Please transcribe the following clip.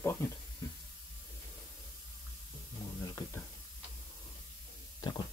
Пахнет. Можно даже как-то так вот.